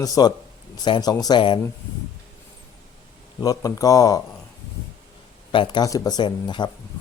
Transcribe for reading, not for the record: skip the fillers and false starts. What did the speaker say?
สดแสนสองแสน รถมันก็ 80-90%นะครับ